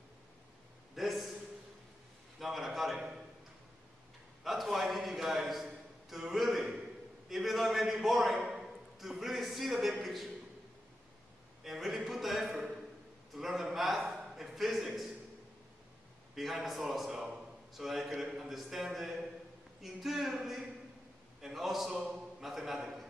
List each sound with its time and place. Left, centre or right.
0.9 s a sound: centre
2.3 s a man's voice: centre
4.4 s a man's voice: centre
11.6 s a man's voice: centre
16.3 s a man's voice: centre